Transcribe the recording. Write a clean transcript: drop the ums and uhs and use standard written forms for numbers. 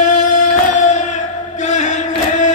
कहने।